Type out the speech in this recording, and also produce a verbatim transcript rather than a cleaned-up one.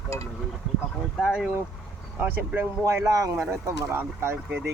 Ito, mahirap po tayo. Oh, simpleng buhay lang. Meron ito, marami tayong pwede.